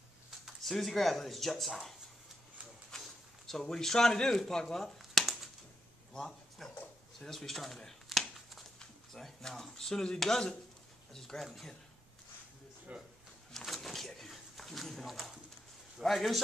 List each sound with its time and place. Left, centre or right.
0.5 s speech: centre
3.0 s a sound: centre
6.6 s speech: centre
7.2 s a sound: centre
8.7 s speech: centre
12.9 s speech: right
13.5 s pigeon: centre
16.0 s a man's voice: centre